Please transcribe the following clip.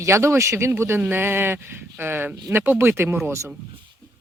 Я думаю, що він буде не побитий морозом.